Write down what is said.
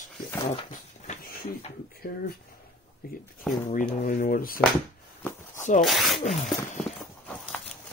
Get off the sheet, who cares? I can't even read it, I don't even know what it says. So,